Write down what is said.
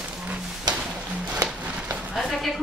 Ale tak jak